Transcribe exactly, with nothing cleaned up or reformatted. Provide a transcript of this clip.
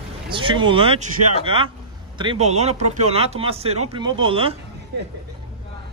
Estimulante, G H, trembolona, propionato, maceron, primobolan.